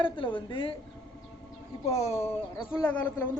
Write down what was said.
நேரத்தில் வந்து இப்போ ரசூல்லா காலத்தில் வந்து.